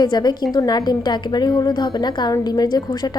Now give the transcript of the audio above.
যাবে, কিন্তু না, ডিমটা একেবারেই হলুদ হবে না, কারণ ডিমের যে খোসাটা